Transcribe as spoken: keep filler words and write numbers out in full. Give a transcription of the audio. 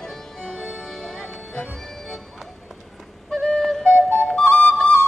(no speech)